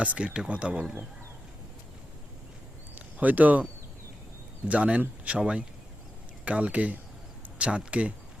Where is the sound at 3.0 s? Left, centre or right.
Right.